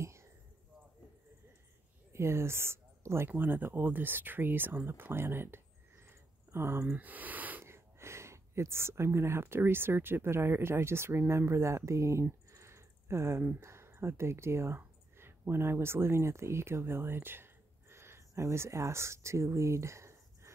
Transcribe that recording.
Is like one of the oldest trees on the planet. I'm going to have to research it, but I just remember that being a big deal. When I was living at the Eco Village, I was asked to lead.